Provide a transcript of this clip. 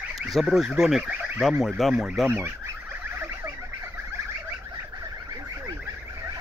Забрось в домик. Домой, домой, домой.